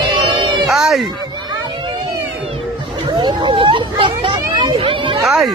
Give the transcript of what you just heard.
Ay. Ay.